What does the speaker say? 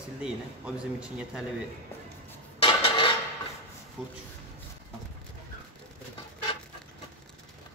Sildi yine. O bizim için yeterli bir furç.